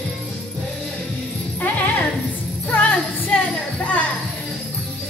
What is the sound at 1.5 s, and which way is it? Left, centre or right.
Music, left.